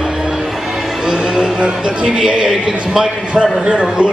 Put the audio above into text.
The TVA agents, Mike and Trevor, here to ruin.